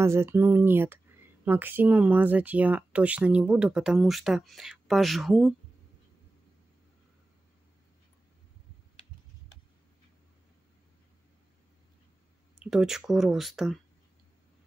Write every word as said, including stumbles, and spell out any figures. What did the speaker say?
Мазать, ну нет. Максима мазать я точно не буду, потому что пожгу. Точку роста.